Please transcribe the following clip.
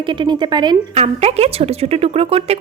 কেটে নিতে পারেন। আমটাকে ছোট ছোট টুকরো করতে।